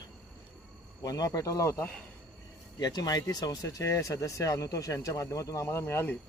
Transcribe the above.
वनवा पेटवला होता. याची माहिती संस्थेचे सदस्य अनुतोष यांच्या माध्यमातून आम्हाला मिळाली.